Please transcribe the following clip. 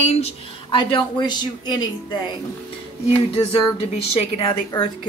I don't wish you anything. You deserve to be shaken out of the earth.